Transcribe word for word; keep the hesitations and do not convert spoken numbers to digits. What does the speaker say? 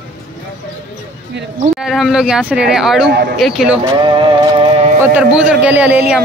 यार हम लोग यहाँ से ले रहे हैं आड़ू एक किलो और तरबूज और केले ले लिया।